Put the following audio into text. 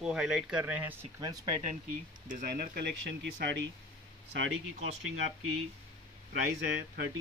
को हाईलाइट कर रहे हैं सीक्वेंस पैटर्न की डिज़ाइनर कलेक्शन की साड़ी। साड़ी की कॉस्टिंग आपकी प्राइस है।